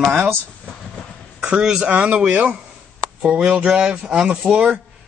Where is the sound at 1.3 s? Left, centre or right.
Centre.